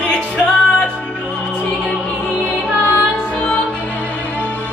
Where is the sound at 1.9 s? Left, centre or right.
Left.